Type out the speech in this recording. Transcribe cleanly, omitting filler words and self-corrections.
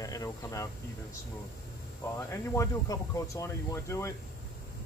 And it'll come out even smooth. And you want to do a couple coats on it. You want to do it.